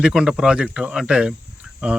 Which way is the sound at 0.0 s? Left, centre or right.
Centre.